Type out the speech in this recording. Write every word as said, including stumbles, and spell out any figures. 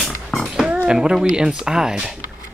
And what are we inside?